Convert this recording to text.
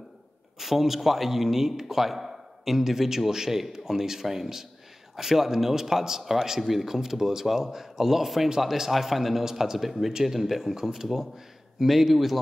Forms quite a unique, quite individual shape on these frames. I feel like the nose pads are actually really comfortable as well. A lot of frames like this, I find the nose pads a bit rigid and a bit uncomfortable. Maybe with